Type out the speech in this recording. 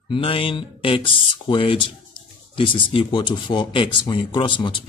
9x squared, this is equal to 4x when you cross multiply.